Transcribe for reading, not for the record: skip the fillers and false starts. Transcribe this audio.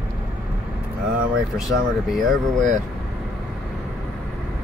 I'm ready for summer to be over with.